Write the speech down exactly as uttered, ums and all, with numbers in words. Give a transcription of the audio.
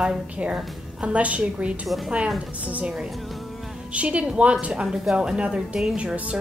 Care unless she agreed to a planned cesarean. She didn't want to undergo another dangerous surgery.